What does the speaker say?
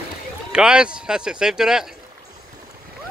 Guys, that's it. Save do that.